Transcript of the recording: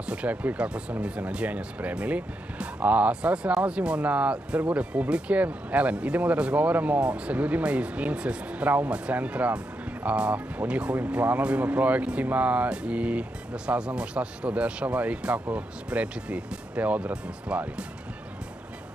Očekuje i kako su nam iznenađenja spremili. A sada se nalazimo na Trgu Republike. Elem, idemo da razgovaramo sa ljudima iz Incest Trauma centra o njihovim planovima, projektima i da saznamo šta se to dešava i kako sprečiti te odvratne stvari.